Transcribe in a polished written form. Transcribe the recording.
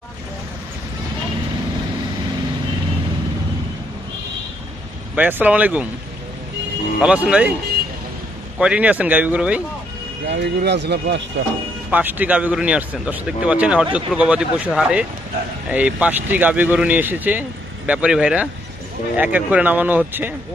ভাই আসসালামু আলাইকুম, ভালো আছেন ভাই? কয়টি নিয়ে আসছেন গাভী গরু ভাই? গাভী গরু আসলে পাঁচটা। পাঁচটি গাভী গরু নিয়ে আসছেন। দর্শক দেখতে পাচ্ছেন হযরতপুর গবাদি পশুর হাটে এই পাঁচটি গাভী গরু নিয়ে এসেছে ব্যাপারী ভাইরা। এক এক করে নামানো হচ্ছে।